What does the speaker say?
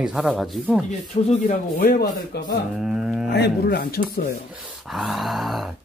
살아가지고. 이게 조석이라고 오해받을까봐 아예 물을 안 쳤어요. 아.